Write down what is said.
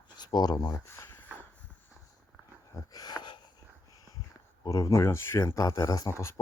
Sporo, no jak porównując święta teraz, no to sporo.